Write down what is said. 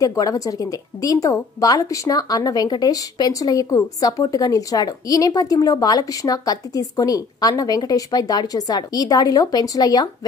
గొడవ జరిగింది. దీంతో బాలకృష్ణ అన్న వెంకటేష్ పెంచలయ్యకు సపోర్టుగా నిలిచాడు. ఈ నేపథ్యంలో బాలకృష్ణ కత్తి తీసుకుని అన్న వెంకటేష్ పై దాడి చేశాడు. ఈ దాడిలో పెంచలయ్య,